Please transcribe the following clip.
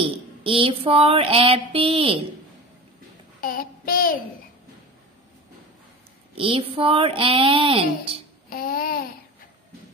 A for apple. Apple. A for ant. A.